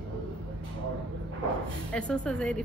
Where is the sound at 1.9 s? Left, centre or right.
Centre.